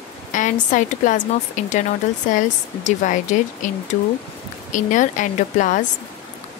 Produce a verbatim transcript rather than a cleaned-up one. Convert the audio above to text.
And cytoplasm of internodal cells divided into inner endoplasm.